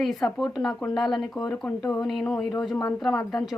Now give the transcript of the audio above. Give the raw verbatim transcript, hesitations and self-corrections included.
ఈ సపోర్ట్ నాకు ఉండాలని కోరుకుంటూ నేను ఈరోజు మంత్రం అర్థం.